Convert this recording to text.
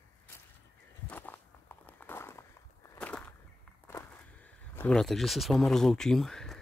Dobrá, takže se s váma rozloučím.